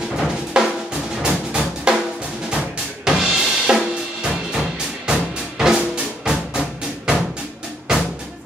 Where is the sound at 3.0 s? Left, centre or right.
Centre.